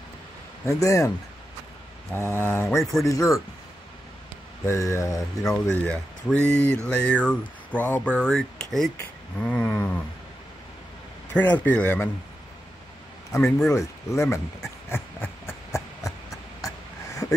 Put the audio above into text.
And then, wait for dessert. The three-layer strawberry cake. Turned out to be lemon. I mean, really, lemon.